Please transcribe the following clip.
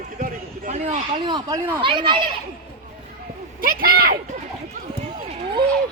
빨리 나와, 빨리 나와, 빨리 나와, 빨리 나와. 태클!